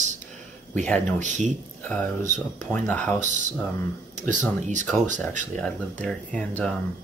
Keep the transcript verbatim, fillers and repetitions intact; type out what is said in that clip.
We had no heat. Uh, it was a point in the house. Um, this is on the East Coast, actually. I lived there, and um,